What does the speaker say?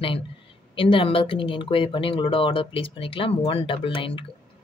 9. இந்த நம்பருக்கு நீங்கள் என்கொயரி பண்ணி உங்களோட ஆர்டர் ப்ளேஸ் பண்ணிக்கலாம் 199க்கு.